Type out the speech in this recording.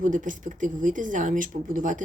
Буде перспективи вийти заміж, побудувати.